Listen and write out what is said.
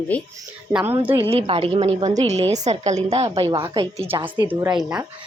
ನಮ್ಮದು ಇಲ್ಲಿ ಬಾಡಿಗೆ ಮನೆ ಬಂದು ಇಲ್ಲೇ ಸರ್ಕಲಿಂದ ಬೈ ವಾಕ್ ಐತಿ, ಜಾಸ್ತಿ ದೂರ ಇಲ್ಲ.